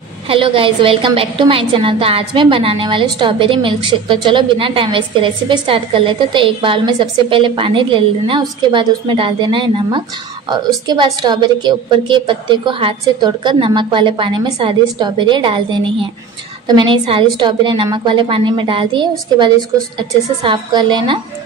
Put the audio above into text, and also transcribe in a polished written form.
Hello guys, welcome back to my channel. तो आज मैं बनाने वाले strawberry milk shake. तो चलो बिना टाइम वेस्ट के रेसिपी स्टार्ट कर लेते हैं। तो एक बाउल में सबसे पहले पानी ले लेना है, उसके बाद उसमें डाल देना है नमक और उसके बाद स्ट्रॉबेरी के ऊपर के पत्ते को हाथ से तोड़कर नमक वाले पानी में सारी स्ट्रॉबेरी डाल देनी है। तो मैंने ये सारी स्ट्रॉबेरी नमक वाले पानी में डाल दी है। उसके बाद इसको अच्छे से साफ़ कर लेना।